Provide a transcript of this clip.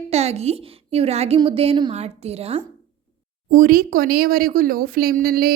ಆಗಿ ನೀವು ರಾಗಿ ಮುದ್ದೆಯನ್ನು ಮಾಡ್ತೀರಾ. ಉರಿ ಕೊನೆಯವರೆಗೂ ಲೋ ಫ್ಲೇಮ್ನಲ್ಲೇ.